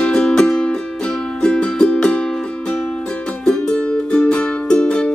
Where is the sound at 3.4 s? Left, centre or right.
Centre.